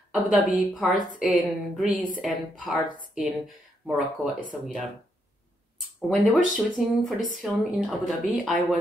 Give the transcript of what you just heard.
Abu Dhabi, parts in Greece, and parts in Morocco, Essaouira. When they were shooting for this film in Abu Dhabi, I was